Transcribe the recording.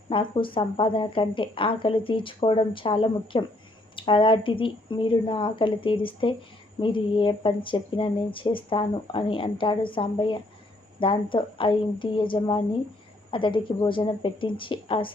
నాకు సంపాదన కంటే ఆకలి తీర్చుకోవడం చాలా ముఖ్యం. అలాంటిది మీరు నా ఆకలి తీరిస్తే మీరు ఏ పని చెప్పినా నేను చేస్తాను అని అంటాడు సాంబయ్య. దాంతో ఆ ఇంటి యజమాని అతడికి భోజనం పెట్టించి ఆ.